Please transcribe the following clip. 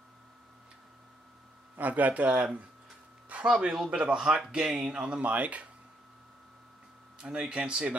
I've got probably a little bit of a hot gain on the mic. I know you can't see it, but